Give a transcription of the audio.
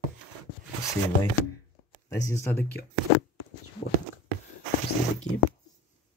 Você vai dar esse resultado aqui, ó. Deixa eu botar vocês aqui.